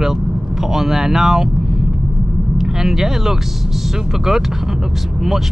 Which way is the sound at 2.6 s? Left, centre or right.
Centre.